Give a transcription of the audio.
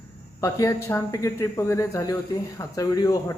बाकी आज छानपैकी ट्रिप वगैरे झाली होती. आजचा व्हिडिओ.